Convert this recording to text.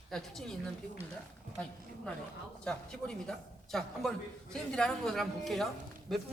자, 특징이 있는 피부입니다. 아니, 피부는 아니에요. 자, 티볼입니다. 자, 한번 선생님들이 하는 것을 한번 볼게요. 몇 분?